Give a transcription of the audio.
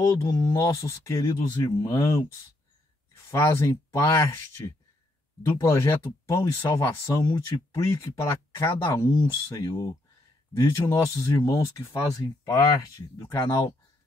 Todos nossos queridos irmãos que fazem parte do projeto Pão e Salvação, multiplique para cada um, Senhor. Visite os nossos irmãos que fazem parte do canal.